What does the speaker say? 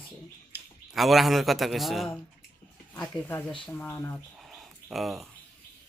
আবার আহানের কথা কইছো? হ্যাঁ, আকিফা জসমানাথ। ও।